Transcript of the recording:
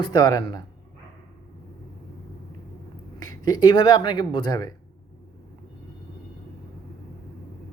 বুঝতে পারেন না। এইভাবে আপনাকে বোঝাবে।